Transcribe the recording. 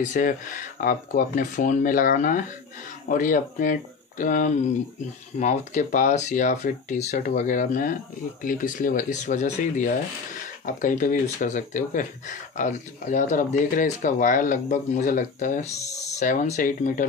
इसे आपको अपने फ़ोन में लगाना है और ये अपने माउथ के पास या फिर टी शर्ट वगैरह में ये क्लिप इसलिए इस वजह से ही दिया है, आप कहीं पे भी यूज़ कर सकते हो। ओके, ज़्यादातर आप देख रहे हैं इसका वायर लगभग मुझे लगता है 7 से 8 मीटर।